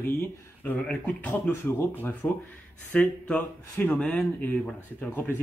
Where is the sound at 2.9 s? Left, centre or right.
Centre.